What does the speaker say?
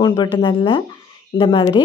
Spoon போட்டு நல்லா இந்த மாதிரி.